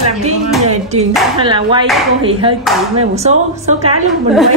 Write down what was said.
Làm cái nghề truyền thông hay là quay cô thì hơi kỳ một số số cái lúc mình quay.